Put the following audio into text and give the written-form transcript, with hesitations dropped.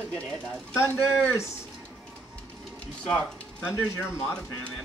Good air dodge. Thunders! You suck. Thunders, you're a mod apparently. I